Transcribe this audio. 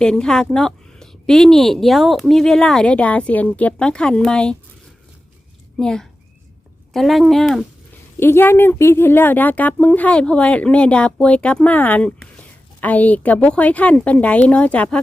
เป็นคักเนาะ ปีนี้เดี๋ยวมีเวลาเดี๋ยวดาเสียนเก็บมาคั่นใหม่ เนี่ย กำลังงาม อีกอย่างหนึ่งปีที่แล้วดากลับเมืองไทยเพราะว่าแม่ดาป่วยกลับมา ไอ้ก็บ่ค่อยทันปานใดเนาะจ้ะผัก